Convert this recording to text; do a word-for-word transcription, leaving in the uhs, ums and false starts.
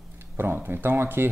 Pronto, então aqui.